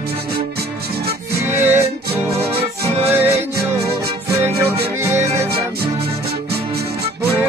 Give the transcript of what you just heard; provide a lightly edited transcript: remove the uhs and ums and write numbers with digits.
Siento, sueño, sueño que vienes a mí.